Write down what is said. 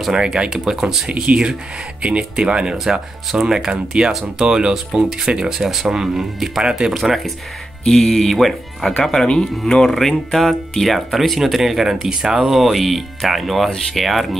Personajes que hay que puedes conseguir en este banner. O sea, son una cantidad, son todos los Bounty Festival, o sea, son disparate de personajes. Y bueno, acá para mí no renta tirar. Tal vez si no tenés el garantizado y ta, no vas a llegar ni